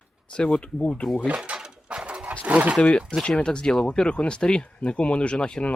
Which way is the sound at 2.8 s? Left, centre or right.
Left.